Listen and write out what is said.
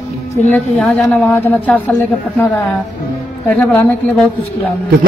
फिर लेके यहाँ जाना वहाँ जाना, 4 साल लेके पटना रहा है। करियर बढ़ाने के लिए बहुत कुछ किया हमने।